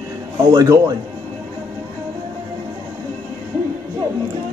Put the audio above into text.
Oh my god.